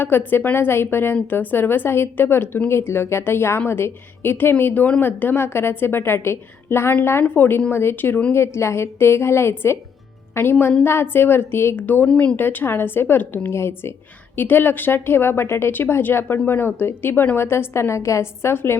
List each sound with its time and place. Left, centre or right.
0.0 s a woman's voice: left
12.0 s speech: centre; by 18.8 s left